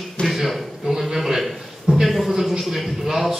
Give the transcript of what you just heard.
Por exemplo, eu lembrei, porquê é que não fazemos um estudo em Portugal?